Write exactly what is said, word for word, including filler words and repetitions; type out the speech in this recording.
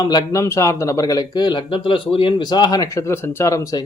லக்னம் சார்ந்த நபர்களுக்கு லக்னத்தில் சூரியன் விசாக நட்சத்திர சஞ்சாரம் செய்கிறார்.